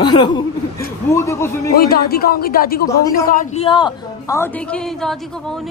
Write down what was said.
वो देखो स्विमिंग। ओए दादी कहाँ गई? दादी को बहू ने काट लिया। आओ देखिए दादी को बहू ने।